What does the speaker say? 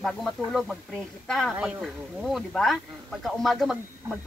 Bago matulog, mag-pray kita. Ay, oo. Oo, di ba? Pagka umaga,